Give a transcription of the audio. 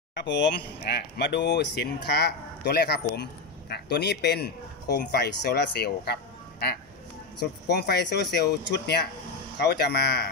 ครับผมมาดูสินค้าตัวแรกครับผมตัวนี้เป็นโคมไฟโซลาร์เซลล์ครับ โคมไฟโซลาร์เซลล์ชุดเนี้ยเขาจะมา